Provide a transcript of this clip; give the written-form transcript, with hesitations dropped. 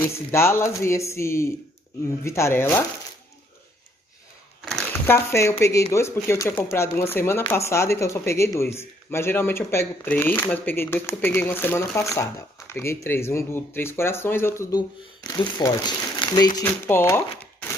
Esse Dallas e esse Vitarella. Café eu peguei dois, porque eu tinha comprado uma semana passada, então eu só peguei dois. Mas geralmente eu pego três, mas eu peguei dois porque eu peguei uma semana passada. Peguei três, um do Três Corações e outro do Forte. Leite em pó.